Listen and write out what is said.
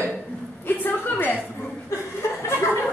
I celkově.